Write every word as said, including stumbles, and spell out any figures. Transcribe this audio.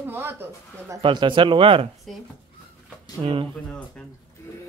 Motos. Para el tercer lugar. Sí. Mm. Una docena.